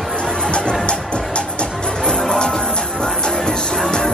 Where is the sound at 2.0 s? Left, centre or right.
Left.